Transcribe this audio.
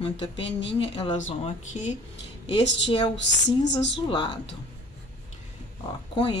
Muita peninha, elas vão aqui. Este é o cinza azulado. Ó, com